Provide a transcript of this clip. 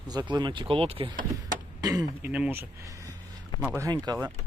Заклинуті колодки і не може. Вона легенька, але.